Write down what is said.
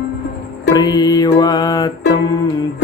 Priwatem.